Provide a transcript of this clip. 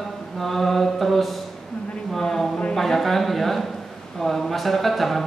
Terus mengupayakan ya, masyarakat jangan.